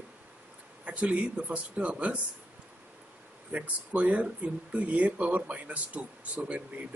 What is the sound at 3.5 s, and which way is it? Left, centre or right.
Speech, right.